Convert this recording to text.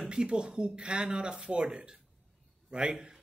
People who cannot afford it, right?